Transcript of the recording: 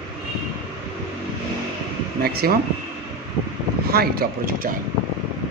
Maximum height of projectile.